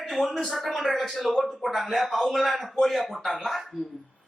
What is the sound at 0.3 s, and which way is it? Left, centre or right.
A man's voice, centre.